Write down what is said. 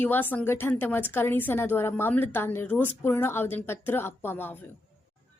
યુવા સંગઠન તેમજ કરણી સેના દ્વારા મામલતદારને રોષપૂર્ણ આવેદનપત્ર આપવામાં આવ્યું.